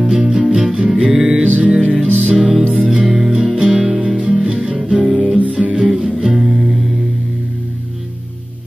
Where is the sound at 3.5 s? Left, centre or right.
Right.